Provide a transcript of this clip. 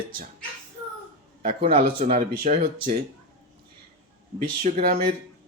এখন আলোচনার বিষয় হচ্ছে বিশ্বগ্রামের।